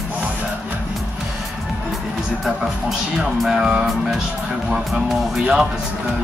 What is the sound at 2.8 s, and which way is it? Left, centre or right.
Speech, centre.